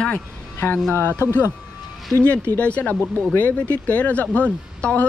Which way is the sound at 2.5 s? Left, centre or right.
Left.